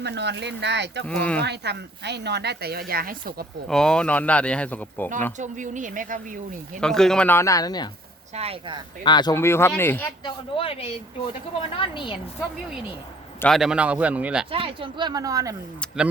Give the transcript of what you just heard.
มานอนเล่นได้ เจ้าของก็ให้ทำให้นอนได้แต่อย่าให้สกปรก โอ้นอนได้แต่อย่าให้สกปรก นอน เนาะ ชมวิวนี่เห็นไหมคะวิวนี่เห็น กลางคืนก็มานอนได้นะเนี่ย ใช่ค่ะ ชมวิวครับนี่ แอดด้วยไปจูแต่คือว่ามานอนนี่เห็นชมวิวอยู่นี่ เดี๋ยวมานอนกับเพื่อนตรงนี้แหละ ใช่ชวนเพื่อนมานอนเนี่ย แล้ว